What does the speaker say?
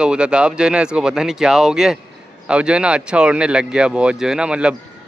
कबूतर था। अब जो है ना इसको पता नहीं क्या हो गया, अब जो है ना अच्छा उड़ने लग गया बहुत जो है ना, मतलब।